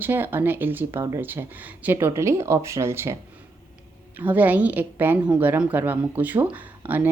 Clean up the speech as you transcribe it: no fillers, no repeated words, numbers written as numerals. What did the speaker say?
છે અને એલચી પાવડર છે, જે ટોટલી ઓપ્શનલ છે. હવે અહીં એક પેન હું ગરમ કરવા મૂકું છું અને